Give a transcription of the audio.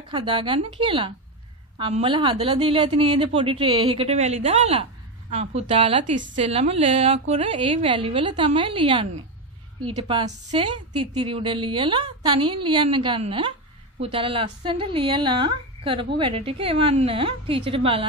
හදාගන්න කියලා. අම්මලා හදලා දීලා ඇති නේද පොඩි ට්‍රේ එකකට වැලි දාලා. පුතාලා ඉස්සෙල්ලම ල අකුර ඒ වැලිවල තමයි ලියන්නේ. ඊට පස්සේ තිතිරි උඩ ලියලා තනියෙන් ලියන්න ගන්න. පුතාලා ලස්සනට ලියලා කරපු වැඩ ටික එවන්න ටීචර්ට බලන්න.